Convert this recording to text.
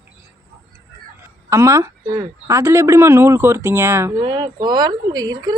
அம்மா, அதில் எப்படிம்மா நூல் கோர்த்தீங்க? கோர்த்து இருக்கிற.